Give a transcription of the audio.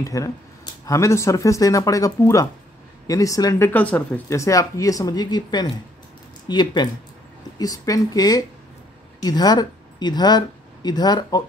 है ना, हमें तो सरफेस लेना पड़ेगा पूरा, यानी सिलेंड्रिकल सरफेस। जैसे आप ये समझिए कि पेन है, ये पेन है, तो इस पेन के इधर इधर इधर और